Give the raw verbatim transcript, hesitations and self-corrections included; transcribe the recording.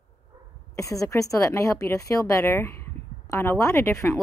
This is a crystal that may help you to feel better on a lot of different